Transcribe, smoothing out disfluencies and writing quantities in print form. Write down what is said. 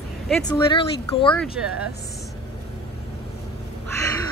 It's literally gorgeous. Wow.